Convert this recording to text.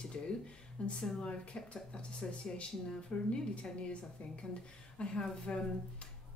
To do, and so I've kept up that association now for nearly 10 years, I think, and I have.